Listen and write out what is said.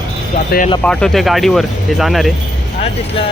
आता याला पाठवते गाडीवर, हे जाणार आहे.